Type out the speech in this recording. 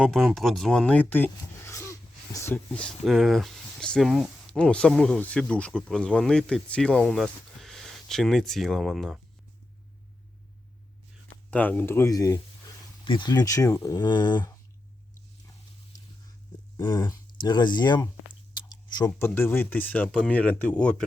Пробуємо продзвонити ну, саму сідушку продзвонити, ціла у нас чи не ціла вона. Так, друзі, підключив роз'єм, щоб подивитися, поміряти опір.